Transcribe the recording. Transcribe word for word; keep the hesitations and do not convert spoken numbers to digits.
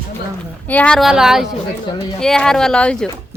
એ હારું, હાલો આવજો. એ હારું, હાલો આવજો.